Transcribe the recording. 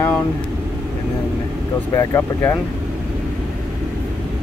And then goes back up again.